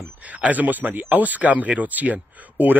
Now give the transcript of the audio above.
Also muss man die Ausgaben reduzieren oder